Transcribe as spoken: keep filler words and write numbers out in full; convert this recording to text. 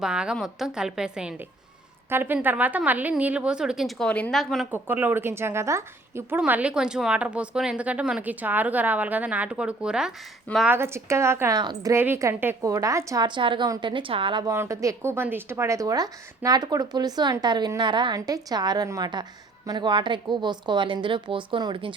బాగా మొత్తం కలిపేసేయండి. కలిపిన తర్వాత మళ్ళీ నీళ్ళు పోసి ఉడికించుకోవాలి. ఇందాక మనం కుక్కర్లో ఉడికించాం కదా, ఇప్పుడు మళ్ళీ కొంచెం వాటర్ పోసుకొని, ఎందుకంటే మనకి చారుగా రావాలి కదా నాటుకోడి కూర. బాగా చిక్కగా గ్రేవీ కంటే కూడా చారు చారుగా ఉంటేనే చాలా బాగుంటుంది. ఎక్కువ మంది ఇష్టపడేది కూడా నాటుకోడి పులుసు అంటారు, విన్నారా? అంటే చారు అనమాట. మనకు వాటర్ ఎక్కువ పోసుకోవాలి, ఇందులో పోసుకొని ఉడికించు.